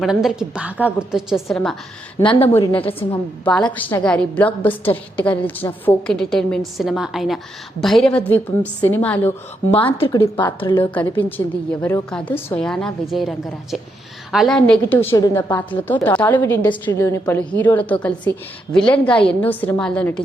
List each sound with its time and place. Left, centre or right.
0.0 s a woman's voice: centre
2.2 s speech: left
3.4 s a woman's voice: centre
9.7 s speech: left
10.9 s a woman's voice: centre